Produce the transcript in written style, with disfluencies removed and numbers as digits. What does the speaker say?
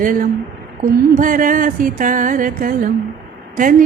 కుంభరాశి తారకలం.